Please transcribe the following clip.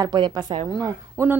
Puede pasar uno.